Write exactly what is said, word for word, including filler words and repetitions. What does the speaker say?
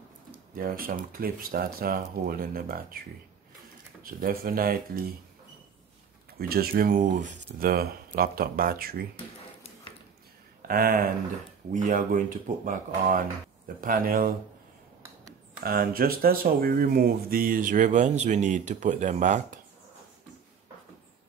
There are some clips that are holding the battery. So definitely we just remove the laptop battery and we are going to put back on the panel. And just as how we remove these ribbons, we need to put them back.